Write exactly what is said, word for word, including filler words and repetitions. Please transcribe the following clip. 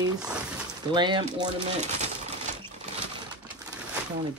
Glam ornaments. Tony.